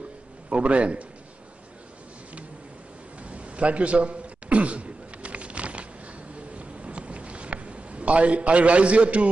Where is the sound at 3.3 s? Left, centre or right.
Right.